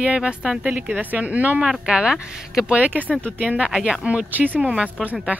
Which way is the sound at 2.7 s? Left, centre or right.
Right.